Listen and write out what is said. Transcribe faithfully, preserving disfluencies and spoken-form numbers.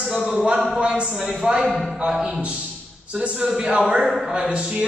Equal to one point seven five uh, inch. So this will be our, okay, the shield.